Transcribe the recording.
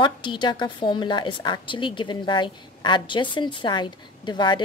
Theta ka formula is actually given by adjacent side divided